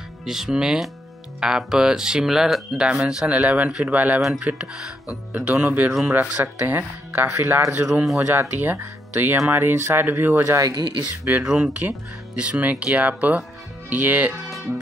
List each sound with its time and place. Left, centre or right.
0.2 s speech: centre
6.1 s speech: right
7.9 s speech: centre
8.2 s speech: right
11.2 s speech: centre